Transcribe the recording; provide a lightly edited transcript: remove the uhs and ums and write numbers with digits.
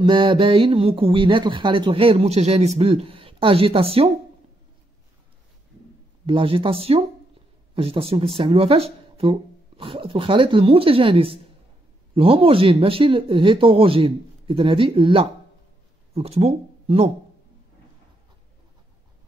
ما بين مكونات الخليط الغير متجانس بال agitation. Agitation كنستعملوها فاش؟ في الخليط المتجانس ال homogène ماشي ال hétérogène. إذا هذه لا، نكتبوا non.